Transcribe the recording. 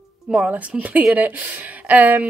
More or less completed it.